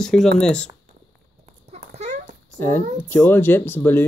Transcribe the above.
Who's on this? And George, yep, it's a balloon.